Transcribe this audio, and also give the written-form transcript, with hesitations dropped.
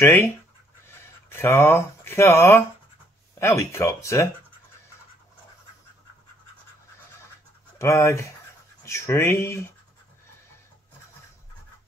Tree, car, car, helicopter, bag, tree.